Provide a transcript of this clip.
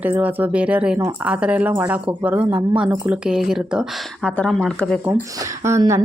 ಅಥವಾ ಬೇರೆಯವ್ರೇನೋ ಆ ಥರ ಎಲ್ಲ ಮಾಡೋಕೆ ಹೋಗ್ಬಾರ್ದು. ನಮ್ಮ ಅನುಕೂಲಕ್ಕೆ ಹೇಗಿರುತ್ತೋ ಆ ಥರ ಮಾಡ್ಕೋಬೇಕು. ನನ್ನ.